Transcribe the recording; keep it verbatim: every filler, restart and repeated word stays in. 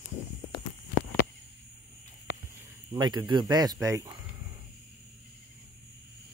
Make a good bass bait.